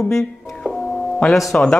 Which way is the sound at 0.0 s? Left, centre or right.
Centre.